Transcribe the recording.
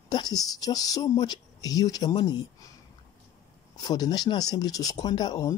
That is just so much huge money for the National Assembly to squander on.